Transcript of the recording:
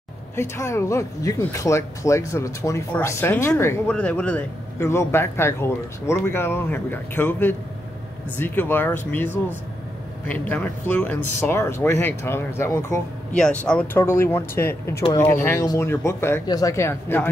Hey, Tyler, look, you can collect plagues of the 21st century. What are they? What are they? They're little backpack holders. What do we got on here? We got COVID, Zika virus, measles, pandemic flu, and SARS. What do you think, Tyler? Is that one cool? Yes, I would totally want to enjoy all of these. You can hang them on your book bag. Yes, I can.